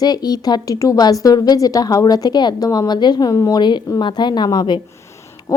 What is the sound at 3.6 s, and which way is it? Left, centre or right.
Speech, left.